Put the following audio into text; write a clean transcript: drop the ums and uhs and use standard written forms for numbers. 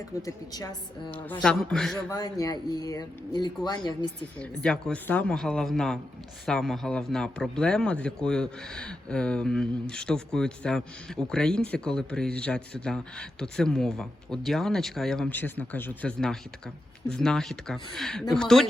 Виникнути під час вашого проживання і лікування в місті Хевіз? Дякую. Сама головна проблема, з якою штовхуються українці, коли приїжджають сюди, то це мова. От Діаночка, я вам чесно кажу, це знахідка. Знахідка. Хто